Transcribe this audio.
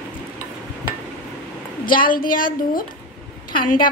জাল দেওয়া দুধ ঠান্ডা।